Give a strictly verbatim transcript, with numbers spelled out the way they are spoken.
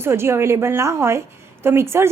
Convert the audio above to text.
સોજી available ના હોય તો મિક્સર.